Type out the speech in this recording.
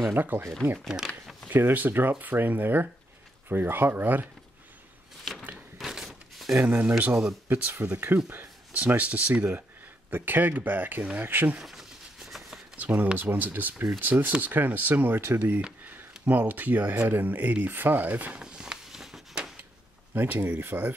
A knucklehead. Okay, there's the drop frame there for your hot rod. And then there's all the bits for the coupe. It's nice to see the keg back in action. It's one of those ones that disappeared. So this is kind of similar to the Model T I had in 1985.